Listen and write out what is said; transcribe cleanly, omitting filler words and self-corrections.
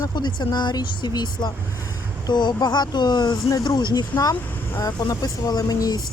Знаходиться на річці Вісла, то багато з недружніх нам понаписували мені.